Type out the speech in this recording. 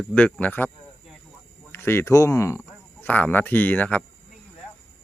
ดึกๆนะครับ4 ทุ่ม 3 นาทีนะครับ